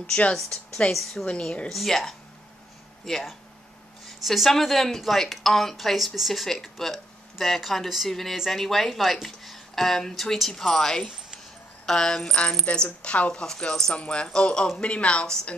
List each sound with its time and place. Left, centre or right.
0.0 s a woman's voice: centre
1.7 s a woman's voice: centre; by 15.2 s left